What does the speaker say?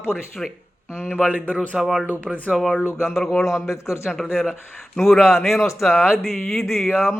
History. వాళ్ళిద్దరూ సవాళ్ళు, ప్రతి సవాళ్ళు, గందరగోళం అంబేద్కర్ సెంటర్ దగ్గర, నువ్వురా నేను వస్తా, అది ఇది.